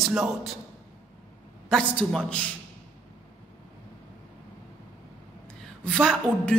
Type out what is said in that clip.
Lord. That's too much. Va au-delà.